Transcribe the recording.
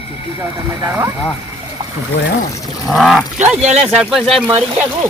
ચૂકી જાઓ તમે તારો. હા, ઉભો રહે હો. ક્યાં જેલે સરપંચ સાહેબ મરી ગયા કુ?